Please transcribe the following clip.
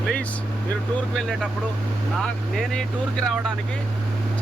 Please మీరు టూర్కి వెళ్ళేటప్పుడు నేను ఈ టూర్కి రావడానికి.